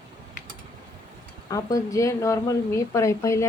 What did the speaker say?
आपण जे नॉर्मल मी पहिल्या.